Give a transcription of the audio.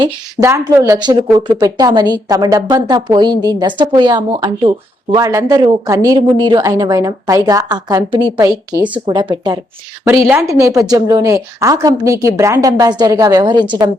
దాంట్లో లక్షలు కోట్లు పెట్టామని, తమ డబ్బంతా పోయింది, నష్టపోయాము అంటూ వాళ్ళందరూ కన్నీరు మున్నీరు అయిన వైనం. పైగా ఆ కంపెనీపై కేసు కూడా పెట్టారు. మరి ఇలాంటి నేపథ్యంలోనే ఆ కంపెనీకి బ్రాండ్ అంబాసిడర్ గా వ్యవహరించడం.